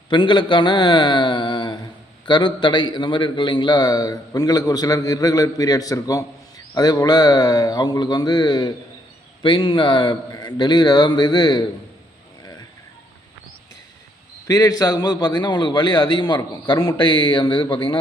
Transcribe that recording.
பெண்களுக்கான கருத்தடை இந்த மாதிரி இருக்கு இல்லைங்களா? பெண்களுக்கு ஒரு சிலருக்கு இர்ரெகுலர் பீரியட்ஸ் இருக்கும். அதே போல் அவங்களுக்கு வந்து பெயின் டெலிவரி, அதாவது அந்த இது பீரியட்ஸ் ஆகும்போது பார்த்திங்கன்னா அவங்களுக்கு வலி அதிகமாக இருக்கும். கருமுட்டை அந்த இது பார்த்திங்கன்னா.